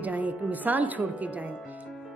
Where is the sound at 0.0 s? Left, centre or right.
Right.